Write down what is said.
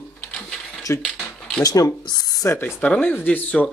Чуть начнем с этой стороны. Здесь все.